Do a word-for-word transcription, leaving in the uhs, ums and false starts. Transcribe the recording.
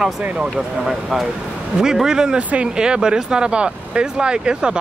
I'm saying though, Justin, right? Like, we breathe in the same air, but it's not about, it's like, it's about.